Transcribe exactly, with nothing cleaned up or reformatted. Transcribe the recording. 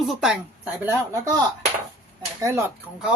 สูบแต่งใส่ไปแล้ว แล้วก็ guide rod ของเขา